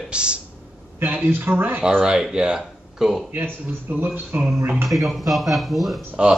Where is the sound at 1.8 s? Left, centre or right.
Right.